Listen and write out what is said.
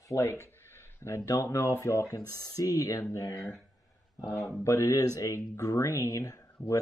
Flake. And I don't know if y'all can see in there, but it is a green with